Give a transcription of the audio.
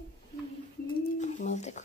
Move the